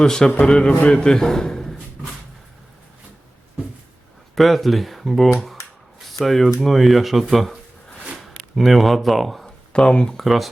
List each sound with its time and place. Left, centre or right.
0.0 s a man's voice: centre
4.4 s speech: centre
9.7 s speech: centre
10.2 s speech: centre